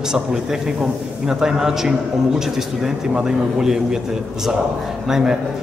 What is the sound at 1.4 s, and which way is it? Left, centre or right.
A man's voice, centre.